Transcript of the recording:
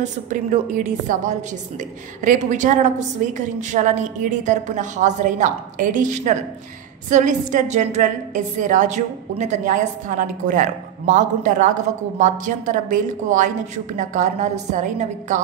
సుప్రీంలో ED సవాలు చేసింది. రేపు విచారణకు స్వీకరించాలని ఈడీ తరపున హాజరైన additional solicitor general SA Raju ఉన్నత న్యాయస్థానాన్ని కోరారు. మాగుంట రాఘవకు మధ్యంతర బెయిల్కు ఆయన చూపిన కారణాలు సరైనవి.